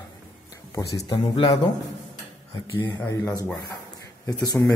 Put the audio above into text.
Por si está nublado, aquí ahí las guarda. Este es un